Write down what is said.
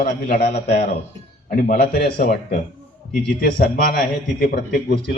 आम्ही लढायला तयार आहोत. आणि मला तरी असं वाटतं की जिथे सन्मान आहे तिथे प्रत्येक गोष्टीला.